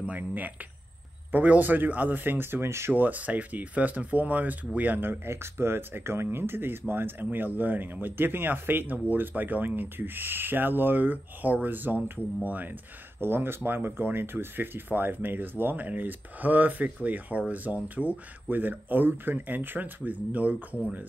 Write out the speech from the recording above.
My neck. But we also do other things to ensure safety. First and foremost, we are no experts at going into these mines, and we are learning, and we're dipping our feet in the waters by going into shallow horizontal mines. The longest mine we've gone into is 55 meters long, and it is perfectly horizontal with an open entrance with no corners.